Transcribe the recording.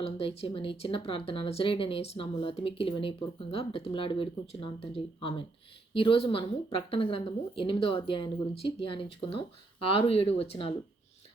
దయచేయమని చిన్న ప్రార్థన నజరేయుడైన యేసునామములో అతి మిక్కిలి వినయపూర్వకంగా బ్రతిమలాడి వేడుకుంటున్నాను తండ్రి, ఆమెన్. ఈరోజు మనము ప్రకటన గ్రంథము 8వ అధ్యాయాన్ని గురించి ధ్యానించుకుందాం. 6, 7 వచనాలు.